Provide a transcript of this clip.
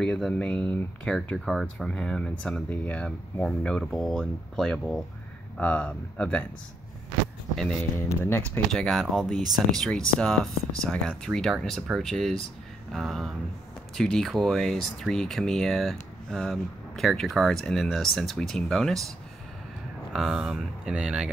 Of the main character cards from him and some of the more notable and playable events. And then the next page I got all the Sunny Street stuff. So I got 3 Darkness Approaches, 2 Decoys, 3 Kamiya character cards, and then the Since We Team bonus. And then I